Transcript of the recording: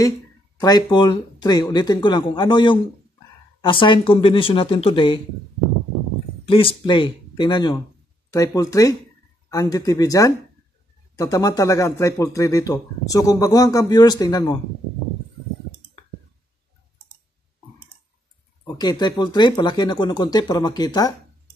333. Ulitin ko lang kung ano yung assigned combination natin today. Please play. Tingnan nyo. 333 ang DTB dyan. Tatama talaga ang 333 dito. So kung baguhan kang viewers, tingnan mo. Okay, 333. Palakihin ako ng konti para makita.